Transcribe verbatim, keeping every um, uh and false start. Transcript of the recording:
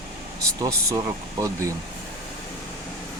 сто сорок один.